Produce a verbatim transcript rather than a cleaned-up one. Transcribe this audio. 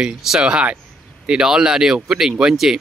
Sợ hãi. Thì đó là điều quyết định của anh chị.